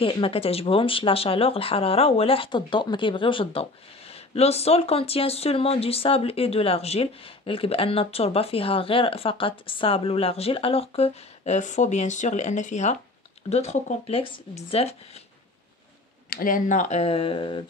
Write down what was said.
ما كتعجبهمش la chaleur، الحرارة، ولا حتى الضوء، ما كيبغيوش الضوء. Le sol contient seulement du sable et de l'argile. قالك بان التربة فيها غير فقط sable و l'argile، alors que faux bien sûr، لأن فيها d'autres complexes بزاف، لأن.